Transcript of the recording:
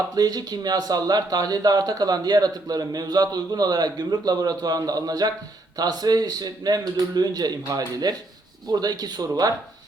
Patlayıcı kimyasallar tahlilde arta kalan diğer atıkların mevzuat uygun olarak gümrük laboratuvarında alınacak Tasfiye İşletme Müdürlüğü'nce imha edilir. Burada iki soru var.